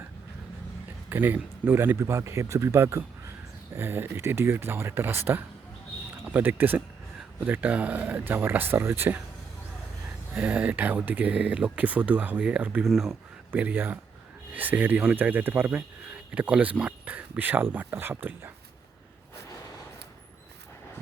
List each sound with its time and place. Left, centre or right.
1.1 s speech: right
10.3 s speech: centre
12.8 s speech: centre
13.5 s speech: right